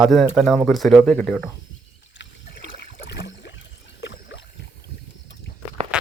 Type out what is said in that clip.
ആദ്യം തന്നെ നമുക്കൊരു സിലോപ്പിയ കിട്ടി കേട്ടോ.